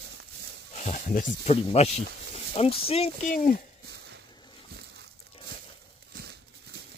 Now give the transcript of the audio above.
This is pretty mushy. I'm sinking.